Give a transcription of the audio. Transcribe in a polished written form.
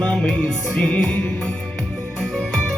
Намисті.